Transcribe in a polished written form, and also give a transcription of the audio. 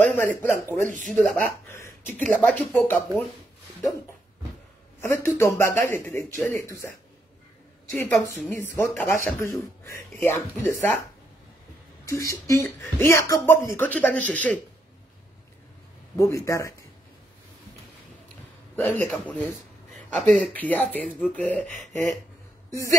Même à l'école en Corée du Sud là-bas. Tu quittes là-bas, tu peux au Cameroun. Donc, avec tout ton bagage intellectuel et tout ça, tu es une femme soumise, on tabac chaque jour. Et en plus de ça, il n'y a que Bob que tu dois chercher. Bob est raté. Vous avez vu les Camerounaises? Après, crier à Facebook.